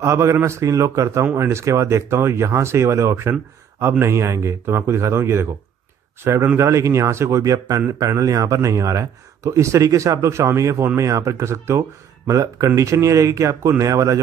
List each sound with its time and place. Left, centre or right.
0.0 s speech: right